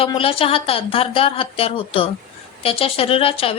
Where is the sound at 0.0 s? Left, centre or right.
Left.